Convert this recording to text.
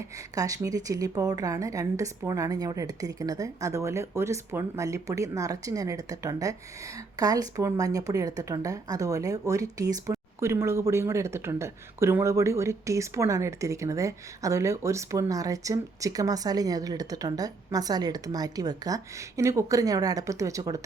Kashmiri chilli പൗഡറാണ് 2 സ്പൂണാണ് ഞാൻ ഇവിടെ എടുത്തിരിക്കുന്നത്. അതുപോലെ 1 സ്പൂൺ മല്ലിപ്പൊടി നിറച്ച് ഞാൻ എടുത്തിട്ടുണ്ട്. 1/4 സ്പൂൺ മഞ്ഞൾപ്പൊടി എടുത്തിട്ടുണ്ട്. അതുപോലെ 1 ടീസ്പൂൺ കുരുമുളക് പൊടിയും കൂടെ എടുത്തിട്ടുണ്ട്. കുരുമുളക് പൊടി 1 ടീസ്പൂണാണ് എടുത്തിരിക്കുന്നത്. അതുപോലെ 1 സ്പൂൺ നിറച്ചും ചിക്കൻ മസാല ഞാൻ അതിലെടുത്തിട്ടുണ്ട്. മസാല എടുത്ത് മാറ്റി വെക്കുക. ഇനി കുക്കർ ഞാൻ ഇവിടെ അടുപ്പത്ത് വെച്ച് കൊടുത്തു.